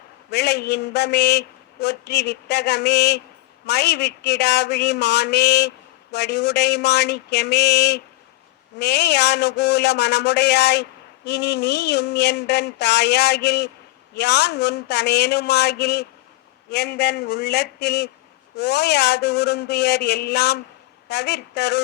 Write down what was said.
விளை இன்பமே ஒற்றி வித்தகமே மை விட்டிடா விழிமானே வடிவுடை மாணிக்கமே. நேயானுகூல மனமுடையாய் இனி நீயும் என்றன் தாயாகில் யான் உன் தனையனுமாகில் எந்தன் உள்ளத்தில் ஓயாது உறுந்துயர் எல்லாம் தவிர்த்தருள்.